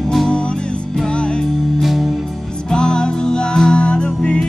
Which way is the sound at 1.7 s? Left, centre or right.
Centre.